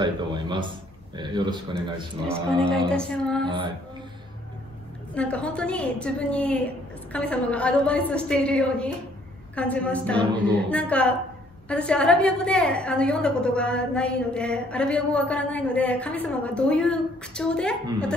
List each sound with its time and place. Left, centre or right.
0.0 s a man's voice: centre
2.2 s a woman's voice: centre
3.4 s speech: centre
5.1 s a woman's voice: centre